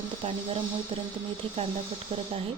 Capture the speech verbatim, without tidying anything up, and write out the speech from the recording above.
पाणी गरम होईपर्यंत मी इथे कांदा कट करत आहे.